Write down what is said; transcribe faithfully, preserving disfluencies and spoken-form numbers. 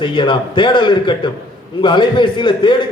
செய்யலாம். தேடல் இருக்கட்டும். உங்க அலைபேசியில தேடுங்க.